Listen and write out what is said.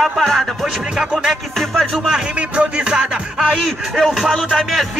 Parada, vou explicar como é que se faz uma rima improvisada. Aí eu falo da minha vida.